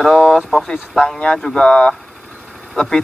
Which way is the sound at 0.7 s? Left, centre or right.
Centre.